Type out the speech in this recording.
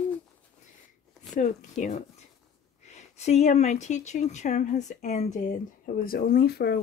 So cute. So yeah, my teaching term has ended. It was only for a